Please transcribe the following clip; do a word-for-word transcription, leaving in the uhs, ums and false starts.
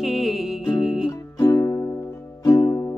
Key.